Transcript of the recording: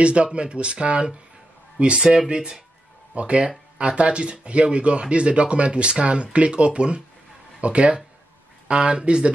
This document we scan, we saved it, okay, attach it. Here we go. This is the document we scan. Click open, okay, and this is the